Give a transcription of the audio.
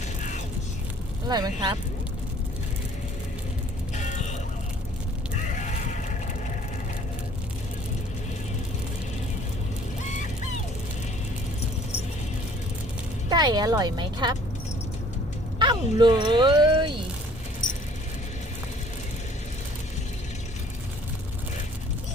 อร่อยไหมครับ ไก่อร่อยไหมครับ อ้ำเลย